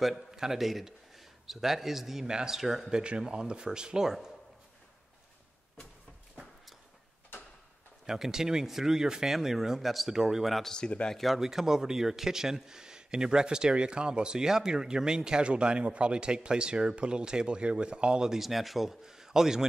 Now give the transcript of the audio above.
but kind of dated. So that is the master bedroom on the first floor. Now continuing through your family room, that's the door we went out to see the backyard. We come over to your kitchen and your breakfast area combo. So you have your main casual dining will probably take place here. Put a little table here with all of these natural, all these windows.